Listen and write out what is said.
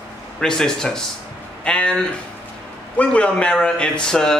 Resistance. And we will measure its